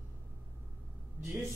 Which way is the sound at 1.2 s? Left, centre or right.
Right.